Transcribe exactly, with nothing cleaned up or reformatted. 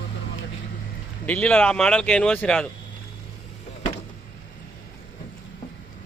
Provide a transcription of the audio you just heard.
ఢిల్లీలో ఆ మోడల్కి ఎన్ఓసి రాదు.